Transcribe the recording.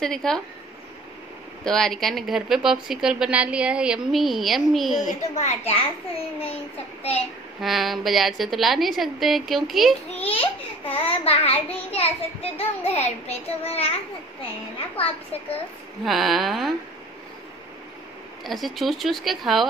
दिखाओ। तो आरिका ने घर पे पॉप्सिकल बना लिया है। Yummy yummy. तो बाजार से नहीं सकते। हाँ, बाजार से तो ला नहीं सकते क्योंकि इसलिए बाहर नहीं जा सकते, तो हम घर पे तो बना सकते हैं ना पॉप्सिकल। हाँ, ऐसे चूस चूस के खाओ।